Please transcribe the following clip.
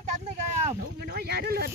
Tránh đi ghê không? Đủ mới nói ra nó lên.